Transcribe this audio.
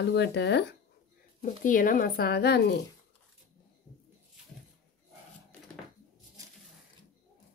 අලුවට තියලා මසා ගන්නෙ.